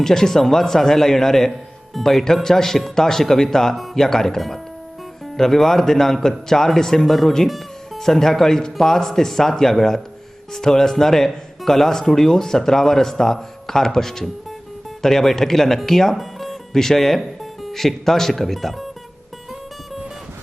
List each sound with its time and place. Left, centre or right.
0.0 s speech: centre